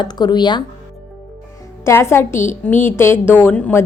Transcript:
करूया. त्यासाठी मी इथे दोन.